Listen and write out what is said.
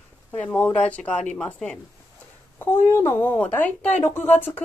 これも裏地がありません。こういうのをだいたい6月、9